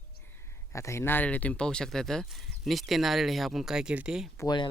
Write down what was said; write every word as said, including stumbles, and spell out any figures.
आता हे नारळ तुम्ही पाहू शकता, तर निस्ते नारळ हे आपण काय केले ते पोळ्याला.